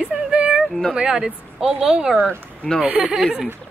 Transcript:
Isn't there? No. Oh my god, it's all over. No, it isn't.